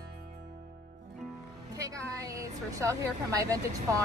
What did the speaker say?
Hey guys, Rochelle here from My Vintage Farm.